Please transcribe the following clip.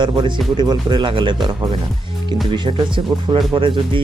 পরে সিকিউরিটি বল করে লাগালে তো আর হবে না। কিন্তু বিষয়টা হচ্ছে বোর্ড খোলার পরে যদি